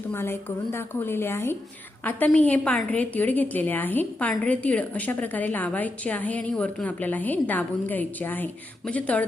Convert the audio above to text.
तुम्हाला एक करून दाखवलेले आहे. आता मी हे पांढरे तीळ घेतलेले आहे. पांढरे तीळ अशा प्रकारे लावायचे आहे आणि वरतून आपल्याला हे दाबून घ्यायचे आहे, म्हणजे तळ.